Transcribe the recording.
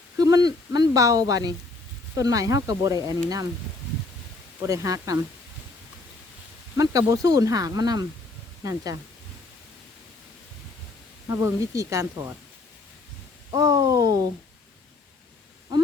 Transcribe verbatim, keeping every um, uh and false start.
คือมันมันเบาบ่านี่ ต้นไม้เฮาก็บ่ได้อันนี้นำ บ่ได้หักนำ มันก็บ่สู้หากมันนำ นั่นจ้ะ มาเบิ่งวิธีการถอด โอ้